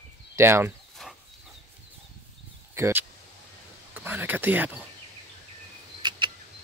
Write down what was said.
Down. Good. Come on, I got the apple.